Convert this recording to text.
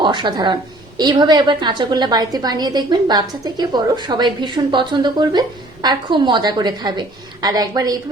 অসাধারণ। এইভাবে একবার কাঁচাগোল্লা বাড়িতে বানিয়ে দেখবেন, বাচ্চা থেকে বড় সবাই ভীষণ পছন্দ করবে আর খুব মজা করে খাবে। আর একবার এইভাবে।